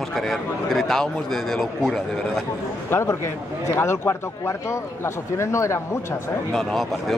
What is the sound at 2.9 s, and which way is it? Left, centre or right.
Speech, left.